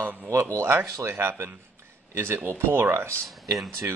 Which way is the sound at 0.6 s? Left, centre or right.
Right.